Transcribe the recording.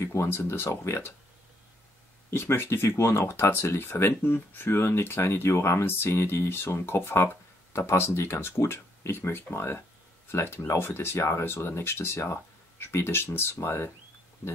Figuren sind es auch wert. Ich möchte die Figuren auch tatsächlich verwenden für eine kleine Dioramenszene, die ich so im Kopf habe. Da passen die ganz gut. Ich möchte mal vielleicht im Laufe des Jahres oder nächstes Jahr spätestens mal